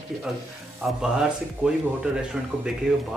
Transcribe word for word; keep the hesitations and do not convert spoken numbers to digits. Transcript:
कि आप बाहर से कोई भी होटल रेस्टोरेंट को देखिएगा।